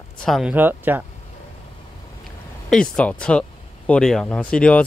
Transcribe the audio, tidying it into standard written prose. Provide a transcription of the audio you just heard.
场合加一手车过的哦，然后 C62。